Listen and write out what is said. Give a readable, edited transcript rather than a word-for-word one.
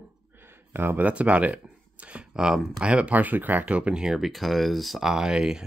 But that's about it. I have it partially cracked open here because I